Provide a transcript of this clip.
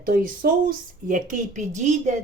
Той соус, який підійде.